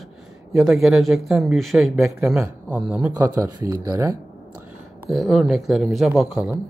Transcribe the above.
Ya da gelecekten bir şey bekleme anlamı katar fiillere. Örneklerimize bakalım.